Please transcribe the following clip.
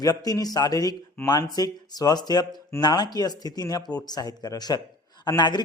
વ્યક્તિની શારીરિક, માનસિક સ્વાસ્થ્ય, નાણાકીય સ્થિતિને પ્રોત્સાહિત કરે છે. આ નાગરિક.